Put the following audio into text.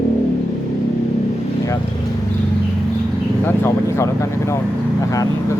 นี่ครับ ท่านเขามากินข้าวนำกันนะพี่น้องอาหาร